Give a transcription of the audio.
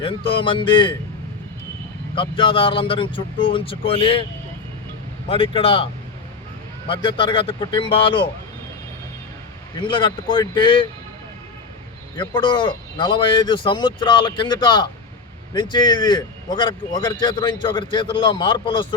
ఎంతోమంది కబ్జాదారులందరినీ చుట్టూ ఉంచుకొని మరి ఇక్కడ మధ్యతరగతి కుటుంబాలు ఇండ్లు కట్టుకుంటే ఎప్పుడు 45 సంవత్సరాల కిందట నుంచి ఇది ఒకరి చేతుల నుంచి ఒకరి చేతుల్లో మార్పులు వస్తూ.